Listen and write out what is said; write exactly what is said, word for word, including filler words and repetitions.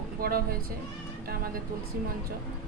বড় হয়েছে। এটা আমাদের তুলসী মঞ্চ।